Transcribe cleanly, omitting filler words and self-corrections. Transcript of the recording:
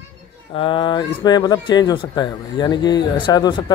इसमें मतलब चेंज हो सकता है, यानी कि शायद हो सकता है।